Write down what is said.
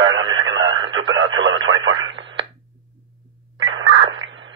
All right, I'm just gonna dupe it out to 1124.